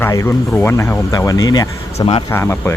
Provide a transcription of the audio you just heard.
ไรล้วนๆนะครับผมแต่วันนี้เนี่ยสมาร์ทคาร์มาเปิด